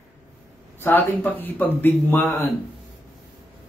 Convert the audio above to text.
Sa ating pakikipagdigmaan.